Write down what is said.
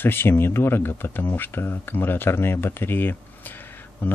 Совсем недорого, потому что аккумуляторные батареи у